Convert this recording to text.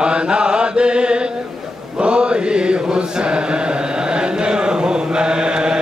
बना दे वही हुसैन हूँ मैं।